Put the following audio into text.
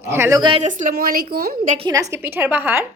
Hello guys, আসসালামু আলাইকুম। দেখেন আজকে পিঠার বাহার।